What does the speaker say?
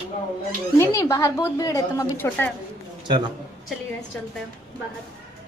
नहीं नहीं, बाहर बहुत भीड़ है, तुम अभी छोटा है। चलो। चलिए गाइस, चलते हैं बाहर।